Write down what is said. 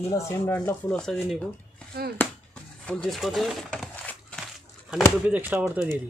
ఇందులో సేమ్ దాంట్లో ఫుల్ వస్తుంది నీకు. ఫుల్ తీసుకొస్తే 100 రూపీస్ ఎక్స్ట్రా పడుతుంది ఇది.